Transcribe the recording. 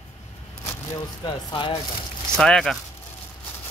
ये उसका साया का। साया का।